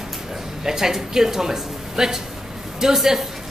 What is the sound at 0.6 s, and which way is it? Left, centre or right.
A woman's voice, centre.